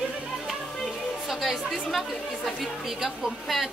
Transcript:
So guys, this market is a bit bigger compared